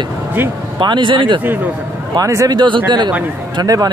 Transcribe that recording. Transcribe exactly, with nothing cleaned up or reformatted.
जी। पानी से नहीं धो सकते? पानी से भी धो सकते हैं, लेकिन ठंडे पानी।